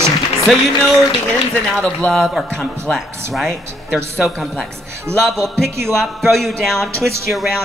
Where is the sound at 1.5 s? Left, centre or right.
Centre.